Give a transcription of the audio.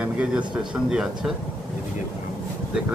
N gauge station जे আছে।